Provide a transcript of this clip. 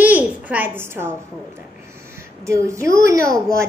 Thief, cried the stallholder. Do you know what